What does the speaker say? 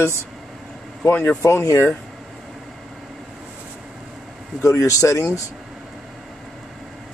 Go on your phone here, go to your settings.